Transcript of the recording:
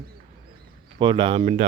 ഇപ്പോൾ ഡാമിന്റെ.